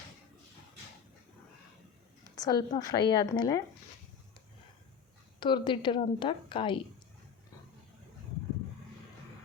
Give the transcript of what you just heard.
ಸ್ವಲ್ಪ ಫ್ರೈ ಆದಮೇಲೆ ತುರಿದಿಟ್ಟಿರೋಂಥ ಕಾಯಿ.